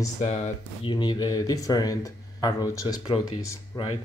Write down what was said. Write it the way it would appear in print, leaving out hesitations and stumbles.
That you need a different arrow to explode this, right?